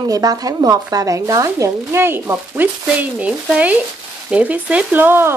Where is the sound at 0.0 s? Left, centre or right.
Right.